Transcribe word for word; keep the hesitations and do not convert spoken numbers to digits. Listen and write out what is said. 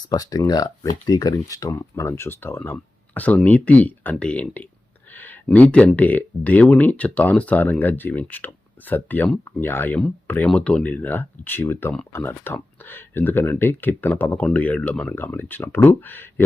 స్పష్టంగా వ్యక్తీకరించటం మనం చూస్తూ ఉన్నాం. అసలు నీతి అంటే ఏంటి? నీతి అంటే దేవుని చిత్తానుసారంగా జీవించటం, సత్యం, న్యాయం, ప్రేమతో నిండిన జీవితం అని అర్థం. ఎందుకనంటే కీర్తన పదకొండు ఏడులో మనం గమనించినప్పుడు.